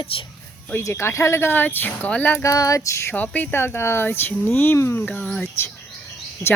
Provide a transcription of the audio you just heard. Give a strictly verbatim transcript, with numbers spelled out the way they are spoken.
ওই যে কাঁঠাল গাছ, কলা গাছ, সপেতা গাছ, নিম গাছ।